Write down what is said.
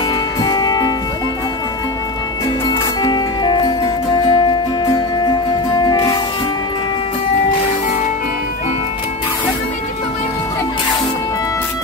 (no speech)